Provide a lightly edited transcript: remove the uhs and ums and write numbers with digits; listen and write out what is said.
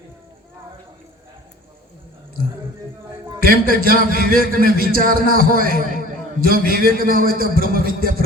કેમ કે જ્યાં વિવેક અને વિચાર ના હોય, જો વિવેક ના હોય તો બ્રહ્મ વિદ્યા.